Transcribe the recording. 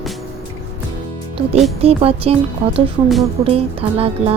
তো দেখতেই পাচ্ছেন কত সুন্দর করে থালা গ্লাস।